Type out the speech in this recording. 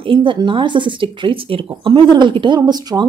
இந்த narcissistic trades இருக்கும். அமிழ்தர்கள் கிட்ட ரொம்ப ஸ்ட்ராங்.